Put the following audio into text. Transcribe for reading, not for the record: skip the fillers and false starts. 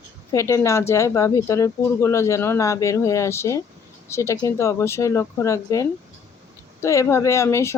ফেটে না যায় বা ভিতরের পুরগুলো যেন না বের হয়ে আসে, সেটা কিন্তু অবশ্যই লক্ষ্য রাখবেন। তো এভাবে আমি।